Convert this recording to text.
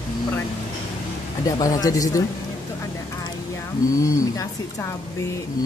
Ada apa saja di situ? Itu ada ayam, dikasih cabe.